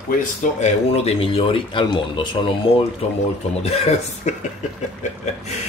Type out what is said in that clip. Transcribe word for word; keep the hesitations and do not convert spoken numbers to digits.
Questo è uno dei migliori al mondo, sono molto molto modesto.